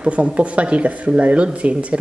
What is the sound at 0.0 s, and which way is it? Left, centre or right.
Speech, right.